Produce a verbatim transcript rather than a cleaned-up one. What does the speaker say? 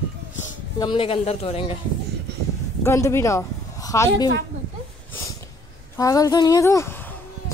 गमले के अंदर तोड़ेंगे, गंद भी ना हो, हाथ भी। पागल तो नहीं है तू?